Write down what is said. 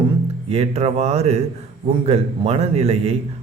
ஏற்றவாறு உங்கள் மனநிலையை.